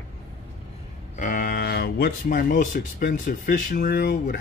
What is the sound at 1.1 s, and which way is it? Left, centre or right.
Speech, left.